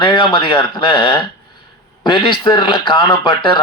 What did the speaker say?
17ஆம் அதிகாரத்துல பெலிஸ்தர்ல காணப்பட்ட